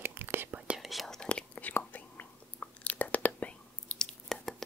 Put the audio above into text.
Olhinhos, pode fechar os olhinhos, confia em mim. Tá tudo bem, tá tudo.